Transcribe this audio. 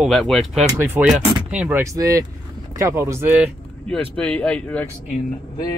All that works perfectly for you. Handbrake's there, cup holders there, USB AUX in there.